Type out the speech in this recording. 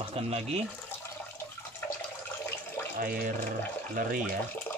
Tambahkan lagi air leri ya.